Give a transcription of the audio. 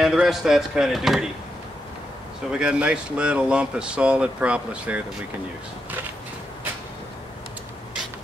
And the rest of that's kind of dirty. So we got a nice little lump of solid propolis there that we can use.